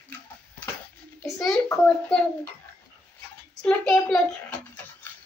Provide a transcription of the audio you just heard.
इसे खोलते हैं, इसमें टेप लगी।